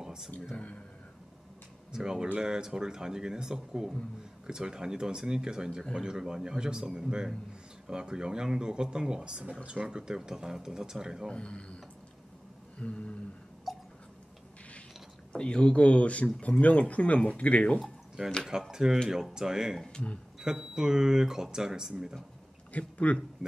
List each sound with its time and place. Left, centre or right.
0.0 s music: centre
1.9 s speech: centre
9.8 s speech: centre
11.3 s speech: left
12.7 s a sound: left
13.7 s a sound: centre
15.3 s speech: left
18.7 s speech: centre
22.7 s speech: left